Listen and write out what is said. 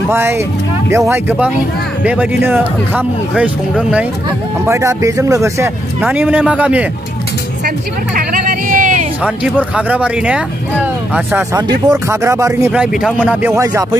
ओमफ्राय बेवहाय गोबां बेबायदिनो ओंखाम ओंख्रि संदों नै। ओमफ्राय दा बेजों लोगोसे नानि मोने मा गामि? सान्थिपुर खाग्राबारि। सान्थिपुर खाग्राबारि ने? आচ্ছা, सान्थिपुर खाग्राबारिनिफ्राय बिथांमोना बेवहाय जाफै।